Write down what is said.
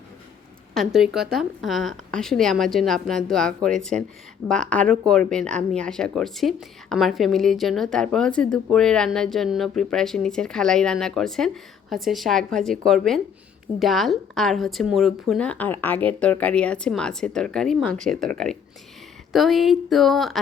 আন্তরিকতা। আসলে আমার জন্য আপনার দোয়া করেছেন বা আরও করবেন আমি আশা করছি আমার ফ্যামিলির জন্য। তারপর হচ্ছে দুপুরে রান্নার জন্য প্রিপারেশন নিচ্ছেন, খালাই রান্না করছেন, হচ্ছে শাক ভাজি করবেন, ডাল আর হচ্ছে মোরগ ভুনা, আর আগের তরকারি আছে মাছের তরকারি, মাংসের তরকারি। তো এই তো।